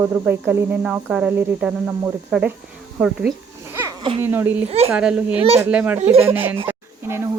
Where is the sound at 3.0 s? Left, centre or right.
Centre.